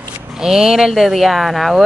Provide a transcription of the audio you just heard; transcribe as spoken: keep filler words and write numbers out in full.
Mira el de Diana.